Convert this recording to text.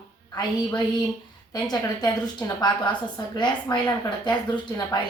आई, बहीण त्यांच्याकडे त्या दृष्टीनं पाहतो, असं सगळ्याच महिलांकडे त्याच दृष्टीनं पाहिलं.